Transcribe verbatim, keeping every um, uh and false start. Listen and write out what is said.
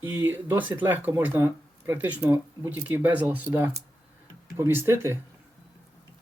І досить легко можна практично будь-який безел сюди помістити.